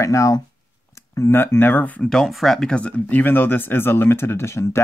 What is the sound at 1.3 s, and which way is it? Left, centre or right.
Speech, left.